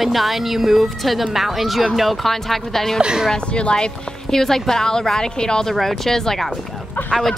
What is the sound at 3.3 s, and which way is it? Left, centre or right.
Speech, left.